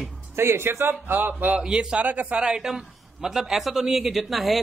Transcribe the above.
सही है शेफ साहब, ये सारा का सारा आइटम मतलब ऐसा तो नहीं है कि जितना है।